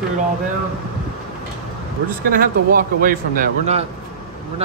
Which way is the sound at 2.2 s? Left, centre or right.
Right.